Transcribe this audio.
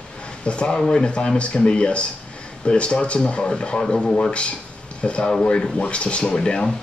The thyroid and the thymus can be yes, but it starts in the heart. The heart overworks, the thyroid works to slow it down.